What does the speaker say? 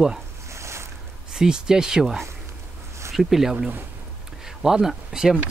Свистящего шепелявлю. Ладно, всем.